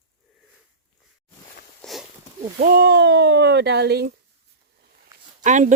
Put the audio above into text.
โอ้โห darling.